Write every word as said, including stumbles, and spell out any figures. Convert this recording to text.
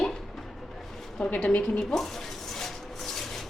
তরকারিটা মেখে নিব।